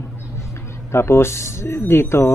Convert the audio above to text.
Tapos dito.